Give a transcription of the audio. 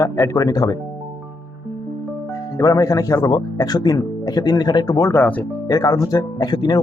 Add করে নিতে হবে। এবার আমরা এখানে খেয়াল করবো 103 লেখাটা একটু বোল্ড করা আছে। এর কারণ হচ্ছে 103-এর।